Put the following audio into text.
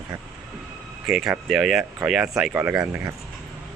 ครับ โอเคครับ เดี๋ยวขออนุญาตใส่ก่อนแล้วกันนะครับ